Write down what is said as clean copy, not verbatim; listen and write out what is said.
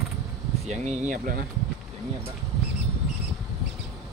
เสียงนี่เงียบแล้วนะ เสียงเงียบแล้ว